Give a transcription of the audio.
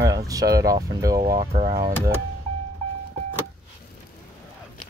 Alright, let's shut it off and do a walk around.